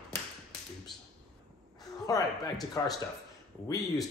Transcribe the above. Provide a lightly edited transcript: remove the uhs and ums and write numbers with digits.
Oops. All right, back to car stuff. We used